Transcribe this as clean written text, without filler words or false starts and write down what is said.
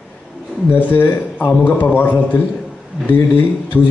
നേരത്തെ ആമുഖ പ്രഭാഷണത്തിൽ DD.